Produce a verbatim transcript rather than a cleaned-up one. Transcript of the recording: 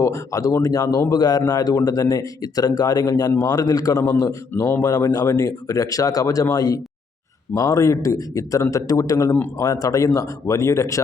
അതുകൊണ്ട് ഞാൻ നോമ്പുകാരനായതുകൊണ്ട് തന്നെ ഇത്തരം കാര്യങ്ങൾ ഞാൻ മാറി നിൽക്കണമെന്ന് നോമ്പ് അവൻ അവന് ഒരു രക്ഷാകവചമായി മാറിയിട്ട് ഇത്തരം തെറ്റുകുറ്റങ്ങളിൽ നിന്നും അവനെ തടയുന്ന വലിയ രക്ഷാ.